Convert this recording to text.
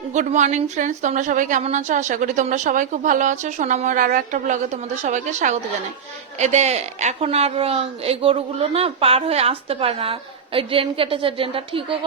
Good morning friends, তোমরা সবাই কেমন আছো? আশা করি তোমরা সবাই খুব ভালো আছো। সোনাময়ের আরো একটা ব্লগে তোমাদের সবাইকে স্বাগত জানাই। এদের এখন আর এই গরুগুলো না পার হয়ে আসতে পারে না, ওই ড্রেন কেটেছে, ড্রেনটা ঠিকও।